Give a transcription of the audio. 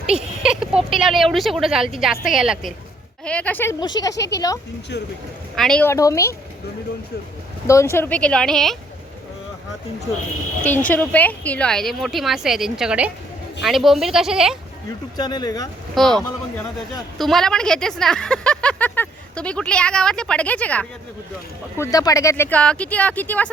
पोपटी लावले एवढीशी कुठं चालती, जास्त घ्यायला लागतील. हे कसे मुशी कशी आहे किलो? 300 रुपये किलो. आणि ढोमी? दोन्ही 200 रुपये. 200 रुपये किलो. आणि हे? हा 300 रुपये. 300 रुपये किलो आहे. ते मोठी मासे आहे त्यांच्याकडे. आणि बोंबील कसे हे? युट्यूब चॅनेल आहे का? हो. आम्हाला पण घ्या ना त्याच्यात. तुम्हाला पण घेतेच ना. तुम्ही कुठले या गावातले, पडघ्याचे का? घेतले खुद्द आम्ही. खुद्द पडघ्यातले का? किती किती वाजता?